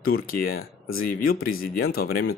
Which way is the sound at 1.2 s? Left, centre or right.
Left.